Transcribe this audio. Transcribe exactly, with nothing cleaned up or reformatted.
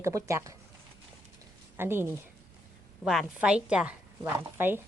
ก็บ่จัก อันนี้นี่ หวานไฟจ้ะหวานไฟ